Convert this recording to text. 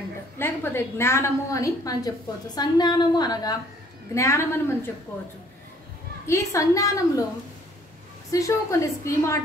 లేకపోతే జ్ఞానము అని మనం చెప్పుకోవచ్చు. సంజ్ఞానము అనగా జ్ఞానం అని మనం చెప్పుకోవచ్చు. ఈ సంజ్ఞానంలో శిశువు కొన్ని స్కీమా.